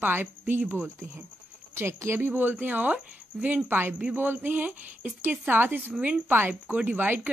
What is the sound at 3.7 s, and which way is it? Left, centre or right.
Speech, right.